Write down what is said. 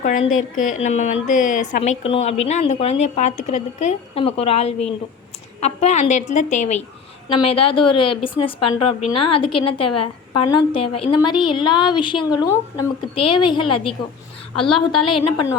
குழந்த இருக்குது, நம்ம வந்து சமைக்கணும் அப்படின்னா அந்த குழந்தைய பார்த்துக்கிறதுக்கு நமக்கு ஒரு ஆள் வேண்டும். அப்போ அந்த இடத்துல தேவை. நம்ம ஏதாவது ஒரு பிஸ்னஸ் பண்ணுறோம் அப்படின்னா அதுக்கு என்ன தேவை? பணம் தேவை. இந்த மாதிரி எல்லா விஷயங்களும் நமக்கு தேவைகள் அதிகம். அல்லாஹு தாலா என்ன பண்ணுவான்?